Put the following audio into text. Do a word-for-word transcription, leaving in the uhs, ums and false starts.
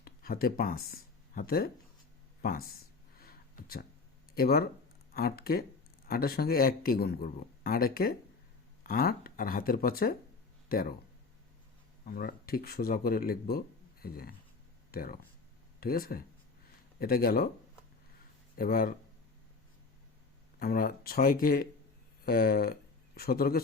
হাতে পাঁচ, হাতে পাঁচ। আচ্ছা, এবার আটকে আটের সঙ্গে এককে গুণ করব, আট একে আট আর হাতের পাঁচে তেরো। আমরা ঠিক সোজা করে লিখব, এই যে তেরো, ঠিক আছে? এটা গেল। এবার আমরা ছয়কে সতেরোকে।